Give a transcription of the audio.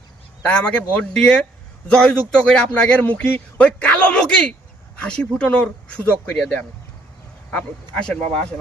তাই আমাকে ভোট দিয়ে জয়যুক্ত করে আপনাদের মুখী ওই কালো মুখী হাসি ফুটানোর সুযোগ করিয়ে দেন। আসেন বাবা, আসেন।